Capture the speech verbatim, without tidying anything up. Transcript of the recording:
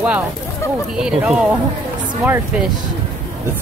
Wow. Oh, he ate it all. Smart fish.